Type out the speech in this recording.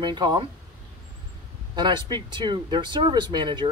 Mincom, and I speak to their service manager.